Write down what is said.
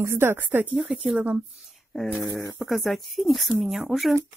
Да, кстати, я хотела вам показать. Феникс у меня уже.